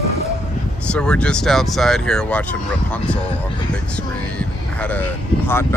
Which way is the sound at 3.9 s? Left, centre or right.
Centre.